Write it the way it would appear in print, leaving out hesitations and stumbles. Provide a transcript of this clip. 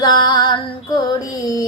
দান করি।